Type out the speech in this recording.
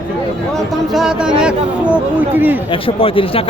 দাম 135। 135 টাকা।